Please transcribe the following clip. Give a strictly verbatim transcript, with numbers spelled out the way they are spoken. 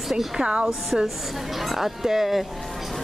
Tem calças até.